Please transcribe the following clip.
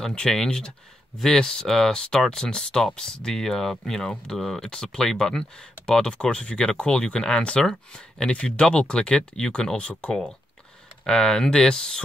Unchanged. This starts and stops the, it's the play button. But of course, if you get a call, you can answer. And if you double click it, you can also call. And this